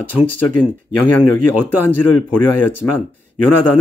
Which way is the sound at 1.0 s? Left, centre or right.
Centre.